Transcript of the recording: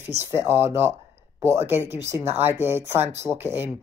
If he's fit or not. But again, it gives him that idea, time to look at him.